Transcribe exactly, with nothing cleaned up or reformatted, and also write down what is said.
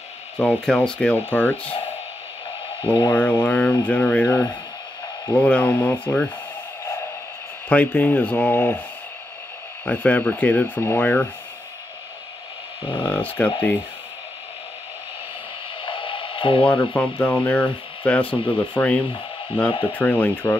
It's all Cal scale parts. Low wire alarm, generator, blow down muffler. Piping is all I fabricated from wire. Uh, it's got the full water pump down there fastened to the frame, not the trailing truck.